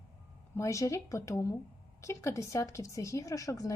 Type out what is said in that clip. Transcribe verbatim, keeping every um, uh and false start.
Майже рік по тому кілька десятків цих іграшок.